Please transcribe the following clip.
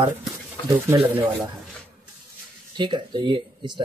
धूप में लगने वाला है, ठीक है। तो ये इस।